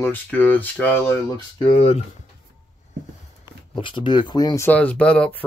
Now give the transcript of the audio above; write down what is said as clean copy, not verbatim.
Looks good. Skylight looks good. Looks to be a queen size bed up